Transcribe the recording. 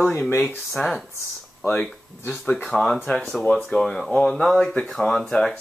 Really makes sense. Like, just the context of what's going on. Well, not like the context.